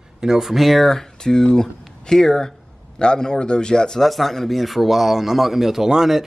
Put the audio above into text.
You know, from here to here. I haven't ordered those yet, so that's not going to be in for a while, and I'm not going to be able to align it.